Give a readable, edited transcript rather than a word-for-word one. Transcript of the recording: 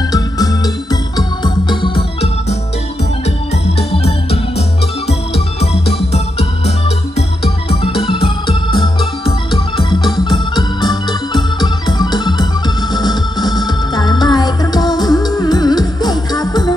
កាលម៉ែក្រមុំយាយថាពុន។